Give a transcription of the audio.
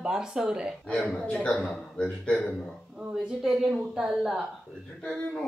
ಬಾರ್ಸವ್ರೆ. ಏನು chicken vegetarian? Vegetarian ಊಟ ಅಲ್ಲ. ವೆಜಿಟೇರಿಯನ್.